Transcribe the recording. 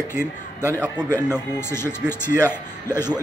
لكن دعني أقول بأنه سجلت بارتياح الأجواء.